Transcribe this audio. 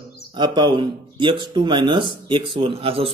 Upon x2 minus x1 असं.